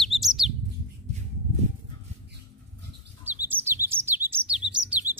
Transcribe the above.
(no speech)